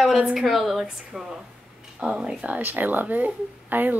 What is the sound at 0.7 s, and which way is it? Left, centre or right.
A woman's voice, centre.